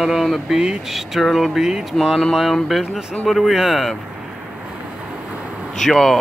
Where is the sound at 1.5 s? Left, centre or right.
Centre.